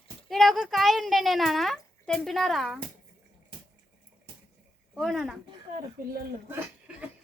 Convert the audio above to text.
ఇక్కడ ఒక కాయ ఉండే నాన్న, తెంపినారా? ఓ నాన్న. పిల్లలు.